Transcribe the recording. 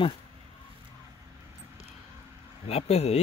Lápiz ahí.